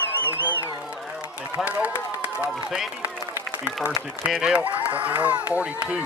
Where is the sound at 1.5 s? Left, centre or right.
Centre.